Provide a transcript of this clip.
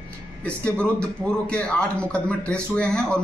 इसके विरुद्ध पूर्व के 8 मुकदमे ट्रेस हुए हैं और।